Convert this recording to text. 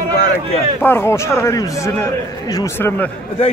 Pargo, cḥal ɣir iwezzen ij usrem?